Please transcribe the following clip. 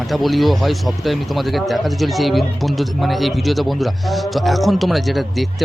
পাঁঠা বলিও হয়, সবটাই আমি তোমাদেরকে দেখাতে চলেছি এই বন্ধু মানে এই ভিডিওতে বন্ধুরা। তো এখন তোমরা যেটা দেখতে